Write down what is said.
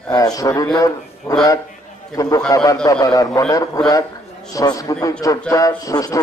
শরীরের খোরাক কিন্তু খাবার দাবার, আর মনের খোরাক সাংস্কৃতিক চর্চা, সুষ্ঠু।